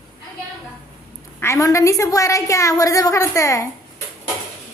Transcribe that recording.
আইমনটা নিচে বয় রাইখা হরে যাবো খাটাতে।